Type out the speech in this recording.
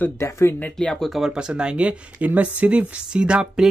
तो डेफिनेटली आपको कवर पसंद आएंगे। इनमें सिर्फ सीधा प्रिंट।